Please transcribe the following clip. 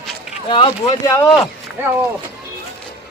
એ આવો ભુવાજી, આવો. એ આવો.